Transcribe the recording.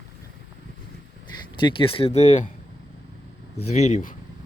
Тільки сліди звірів.